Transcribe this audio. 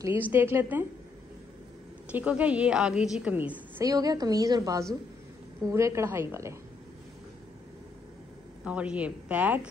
Sleeves देख लेते हैं, ठीक हो गया। ये आ गई जी कमीज़, सही हो गया। कमीज़ और बाजू पूरे कढ़ाई वाले, और ये बैक।